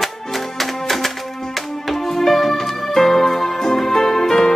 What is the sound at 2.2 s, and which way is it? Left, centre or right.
Music, centre.